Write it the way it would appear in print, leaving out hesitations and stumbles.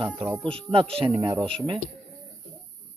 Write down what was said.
Ανθρώπους, να τους ενημερώσουμε.